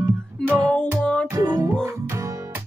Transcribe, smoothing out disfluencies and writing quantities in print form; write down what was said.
No one to.